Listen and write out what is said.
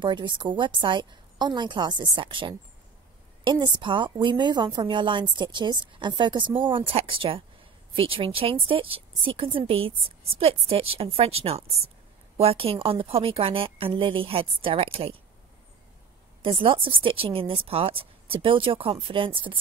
EmbroiderySchool website, online classes section. In this part, we move on from your line stitches and focus more on texture, featuring chain stitch, sequins and beads, split stitch and French knots, working on the pomegranate and lily heads directly. There's lots of stitching in this part to build your confidence for the